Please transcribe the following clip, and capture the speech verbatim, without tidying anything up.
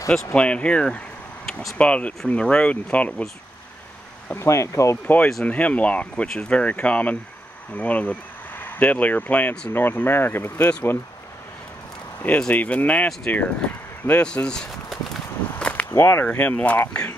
This plant here, I spotted it from the road and thought it was a plant called poison hemlock, which is very common and one of the deadlier plants in North America, but this one is even nastier. This is water hemlock.